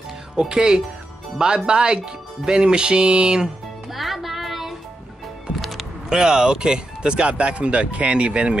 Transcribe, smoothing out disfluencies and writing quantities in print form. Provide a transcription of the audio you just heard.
Okay, bye-bye, vending machine. Bye-bye. Yeah, okay. Just got back from the candy vending